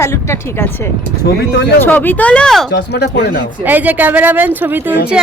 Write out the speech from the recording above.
স্যালুটটা ঠিক আছে। ছবি তোলো। ছবি তোলো। চশমাটা পরে নাও। এই যে ক্যামেরাম্যান ছবি তুলছে।